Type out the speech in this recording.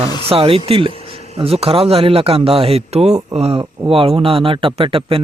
चाळीतील जो खराब झालेला कांदा आहे तो वाळवून आणा, टप्प्याटप्प्याने.